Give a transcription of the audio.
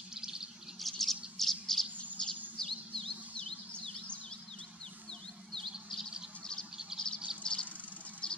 (no speech)